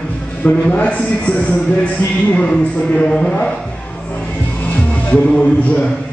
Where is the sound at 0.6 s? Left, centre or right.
Left.